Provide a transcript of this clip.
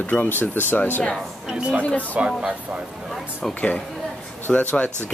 Drum synthesizer. Yeah, we use like a 5 by 5 notes. Okay, so that's why it's